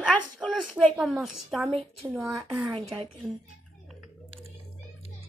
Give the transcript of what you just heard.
I'm actually gonna sleep on my stomach tonight. I'm joking.